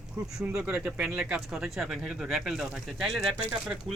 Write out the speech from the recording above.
খুব সুন্দর করে একটা প্যানেলের কাজ করা থাকছে এবং এখানে কিন্তু র্যাপেল দেওয়া থাকছে। চাইলে র্যাপেলটা আপনারা খুলে।